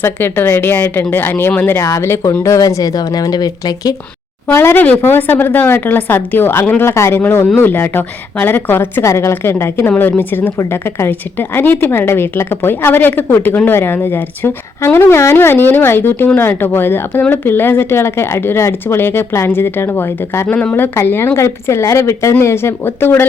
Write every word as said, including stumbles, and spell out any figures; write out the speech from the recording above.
ഒക്കെ ഇട്ട് റെഡി ആയിട്ടുണ്ട്. അനിയൻ വന്ന് രാവിലെ കൊണ്ടുപോവുകയും ചെയ്തു അവനവന്റെ വീട്ടിലേക്ക്. വളരെ വിഭവസമൃദ്ധമായിട്ടുള്ള സദ്യയോ അങ്ങനെയുള്ള കാര്യങ്ങളോ ഒന്നുമില്ല കേട്ടോ. വളരെ കുറച്ച് കറികളൊക്കെ ഉണ്ടാക്കി നമ്മൾ ഒരുമിച്ചിരുന്ന് ഫുഡൊക്കെ കഴിച്ചിട്ട് അനിയത്തിമാരുടെ വീട്ടിലൊക്കെ പോയി അവരെയൊക്കെ കൂട്ടിക്കൊണ്ട് വരാമെന്ന് വിചാരിച്ചു. അങ്ങനെ ഞാനും അനിയനും ഐതൂട്ടിയും കൊണ്ടാണ് കേട്ടോ പോയത്. അപ്പോൾ നമ്മൾ പിള്ളേർ സെറ്റുകളൊക്കെ അടി ഒരു അടിച്ചുപൊളിയൊക്കെ പ്ലാൻ ചെയ്തിട്ടാണ് പോയത്. കാരണം നമ്മൾ കല്യാണം കഴിപ്പിച്ച് എല്ലാവരെയും വിട്ടതിന് ശേഷം ഒത്തുകൂടൽ.